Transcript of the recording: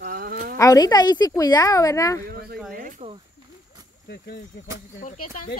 Ahorita ahí sí cuidado, ¿verdad? Yo no soy meco. ¿Por qué están